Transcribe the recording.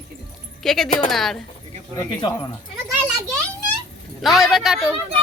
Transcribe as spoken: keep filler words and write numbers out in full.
কেকে দিও না আর। কিছু হবে না। নাও এবার কাটো।